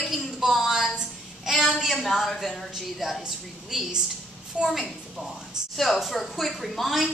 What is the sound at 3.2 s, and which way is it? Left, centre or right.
A woman's voice, centre.